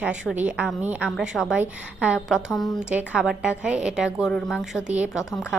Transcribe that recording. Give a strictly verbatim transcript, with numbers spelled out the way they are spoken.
শাশুড়ি, আমি, আমরা সবাই প্রথম যে খাবারটা খাই এটা গরুর মাংস দিয়ে প্রথম খাবার।